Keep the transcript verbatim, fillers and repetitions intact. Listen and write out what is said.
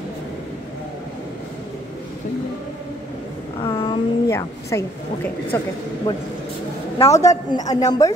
Um, yeah, सही है. Okay, it's okay, good. Now the number.